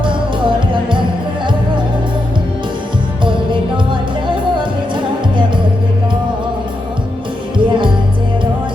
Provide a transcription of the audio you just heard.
เรื่องนั้นนะ อดไปก่อนนะพี่ชายอดไปก่อน อย่าใจร้อน